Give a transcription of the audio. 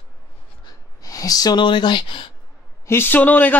一生のお願い。一生のお願い。